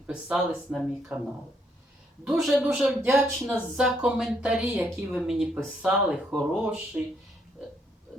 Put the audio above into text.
Підписались на мій канал. Дуже-дуже вдячна за коментарі, які ви мені писали, хороші.